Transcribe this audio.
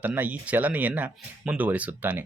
ತನ್ನ ಈ ಚಲನೆಯನ್ನು ಮುಂದುವರಿಸುತ್ತಾನೆ.